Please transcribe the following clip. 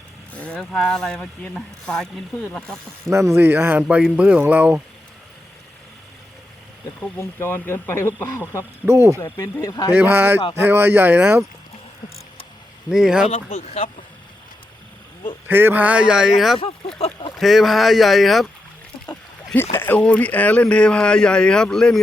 เออพาอะไรมากินนะปลากินพืชแล้วครับ นั่นสิอาหารปลากินพืชของเรา จะครบวงจรเกินไปหรือเปล่าครับ ดู แต่เป็นเทพา เทพา ยักษ์หรือเปล่าครับ เทพาใหญ่นะครับ นี่ครับ ระบึกครับ เทพาใหญ่ครับ เทพาใหญ่ครับ พี่แอโอ้พี่แอร์เล่นเทพาใหญ่ครับ เล่น